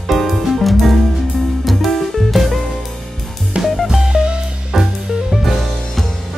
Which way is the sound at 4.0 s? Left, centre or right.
Centre.